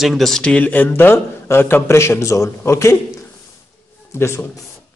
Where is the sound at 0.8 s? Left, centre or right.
Left.